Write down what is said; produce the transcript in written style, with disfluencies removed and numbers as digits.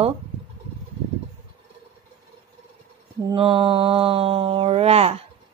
Ngora.